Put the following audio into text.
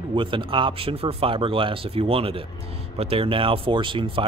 With an option for fiberglass if you wanted it. But they're now forcing